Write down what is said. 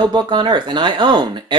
book on earth, and I own